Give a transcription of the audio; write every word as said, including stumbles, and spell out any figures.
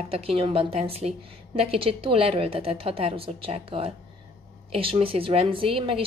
Vágta ki nyomban Tansley, de kicsit túl erőltetett határozottsággal. És missus Ramsay meg is.